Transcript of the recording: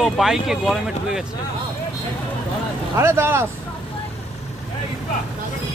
বাইকে গরমে ঢুকে গেছে। আরে দাঁড়াস।